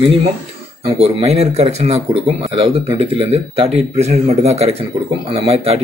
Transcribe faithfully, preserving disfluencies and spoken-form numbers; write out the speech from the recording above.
Minimum நமக்கு ஒரு minor correction தான் கொடுக்கும். அதாவது டுவெண்ட்டி த்ரீலேருந்து thirty eight percentage மட்டும் தான் கரெக்ஷன் கொடுக்கும். அந்த மாதிரி தேர்ட்டி.